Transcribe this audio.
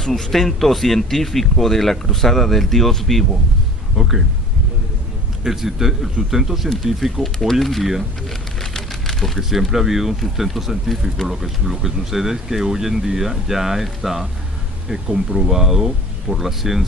Sustento científico de la Cruzada del Dios Vivo. Ok. El sustento científico hoy en día, porque siempre ha habido un sustento científico, lo que sucede es que hoy en día ya está comprobado por la ciencia.